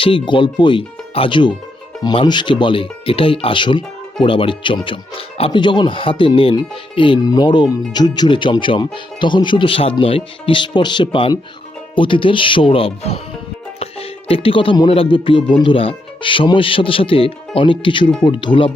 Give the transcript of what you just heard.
সেই গল্পই আজও মানুষকে বলে এটাই আসল পোড়াবাড়ির চমচম। আপনি যখন হাতে নেন এই নরম ঝুরঝুরে চমচম, তখন শুধু স্বাদ নয়, স্পর্শে পান অতীতের সৌরভ। একটি কথা মনে রাখবে প্রিয় বন্ধুরা, সময়ের সাথে সাথে অনেক কিছুর উপর ধুলা।